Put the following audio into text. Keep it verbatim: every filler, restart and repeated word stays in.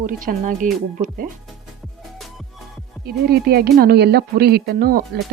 ಪೂರಿ ಚೆನ್ನಾಗಿ ಉಬ್ಬುತ್ತೆ. ಇದೇ ರೀತಿಯಾಗಿ ನಾನು ಎಲ್ಲ ಪೂರಿ ಹಿಟ್ಟನ್ನು.